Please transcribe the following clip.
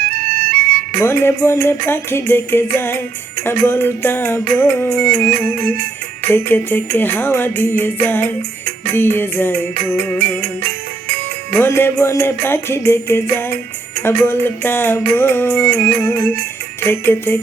বনে বনে পাখি ডেকে যায় আবল তাবল, থেকে থেকে হাওয়া দিয়ে যায়, দিয়ে যায় বল। বনে বনে পাখি ডেকে যায় আবল তাবল, থেকে থেকে।